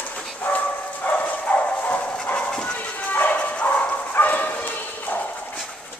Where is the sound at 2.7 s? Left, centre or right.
Left.